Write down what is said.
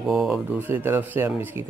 को अब दूसरी तरफ से हम इसकी।